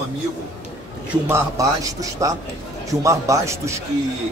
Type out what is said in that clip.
Amigo Gilmar Bastos, tá? Gilmar Bastos, que